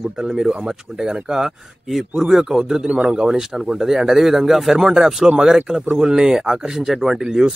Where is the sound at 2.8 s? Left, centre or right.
Right.